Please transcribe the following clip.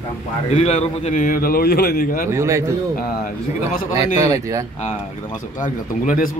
Jadi lah rumputnya nih udah loyo lah ini kan. Loyo lah itu. Nah, jadi kita masukkan ini. Lah itu kan. Nah, kita masukkan, kita tunggulah dia 10.